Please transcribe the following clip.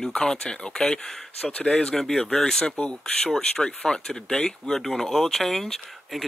New content, okay? So today is going to be a very simple, short, straight front to the day. We are doing an oil change in